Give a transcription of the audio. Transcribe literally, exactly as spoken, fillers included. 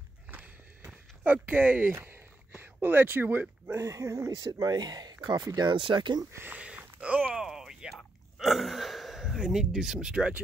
Okay, we'll let you whip. Here, let me sit my coffee down a second. Oh, yeah. I need to do some stretching.